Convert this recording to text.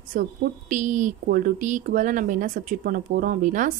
So put t equal to, டீக்கு பதிலாக நம்ம என்ன சப்ஸ்டியூட் பண்ண போகிறோம் அப்படின்னா,